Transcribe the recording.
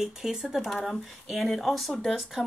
A case at the bottom, and it also does come